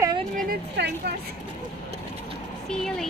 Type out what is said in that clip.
7 minutes time pass. See you later.